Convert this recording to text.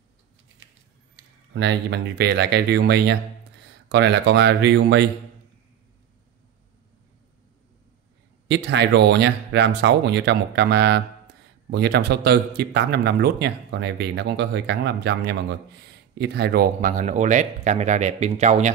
Hôm nay mình về lại cây Realme nha. Con này là con Realme X2 Pro nha, RAM 6 bộ nhớ trong 100, bộ nhớ 164, chip 855 Plus nha. Con này viền nó cũng có hơi cắn 500 nha mọi người. X2 Pro, màn hình OLED, camera đẹp, pin trâu nha.